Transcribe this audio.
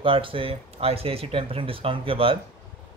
Cart से ICICI 10% discount के बाद।